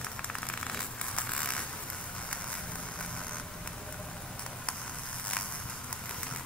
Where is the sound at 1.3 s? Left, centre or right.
Left.